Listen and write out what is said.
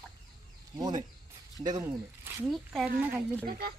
3. എന്റേത് 3. നീ തരുന്ന കയ്യിൽ.